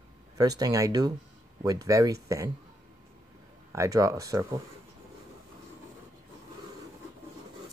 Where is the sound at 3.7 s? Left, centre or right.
Centre.